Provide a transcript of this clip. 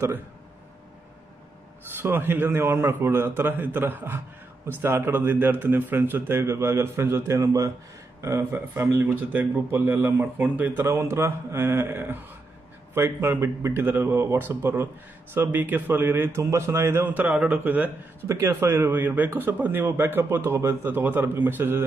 So ಇಲ್ಲಿ ನೀವು on ಮಾಡ್ಕೊಳ್ಳೋದು. ಆ ಥರ ಈ ಥರ ಒಂದ್ಸತಿ ಆಟ ಆಡೋದು ಇದ್ದೇ ಇರ್ತೀನಿ ಫ್ರೆಂಡ್ಸ್ ಜೊತೆ, ಗರ್ಲ್ ಫ್ರೆಂಡ್ಸ್ ಜೊತೆ, ನಮ್ಮ ಫ್ಯಾಮಿಲಿಗಳ ಜೊತೆ, ಗ್ರೂಪಲ್ಲೆಲ್ಲ ಮಾಡ್ಕೊಂಡು ಈ ಥರ ಒಂಥರ ಫೈಟ್ ಮಾಡಿ ಬಿಟ್ಟಿದ್ದಾರೆ ವಾಟ್ಸಪ್ಪವರು. So be careful ಇರಿ, ತುಂಬ ಚೆನ್ನಾಗಿದೆ, ಒಂಥರ ಆಟಾಡೋಕ್ಕೂ ಇದೆ. ಸ್ವಲ್ಪ ಕೇರ್ಫುಲ್ ಇರಬೇಕು. ಸ್ವಲ್ಪ ನೀವು ಬ್ಯಾಕಪ್ಪು ತೊಗೋತಾ ಇರಬೇಕು ಮೆಸೇಜ್.